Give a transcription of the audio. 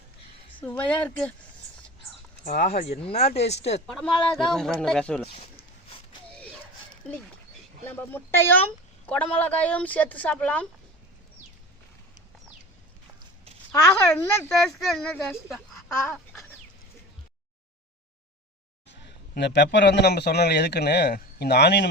சுவையாக இருக்கு. ஆஹா, என்ன டேஸ்ட்டு! குடமிளகா முட்டை. பேசவில்லை. இன்னைக்கு நம்ம முட்டையும் குடமிளகாயும் சேர்த்து சாப்பிடலாம். ஆஹா, என்ன டேஸ்ட், என்ன டேஸ்ட்! ஆ. இந்த பெப்பர் வந்து நம்ம சொன்னோம்ல எதுக்குன்னு, இந்த ஆனியன்.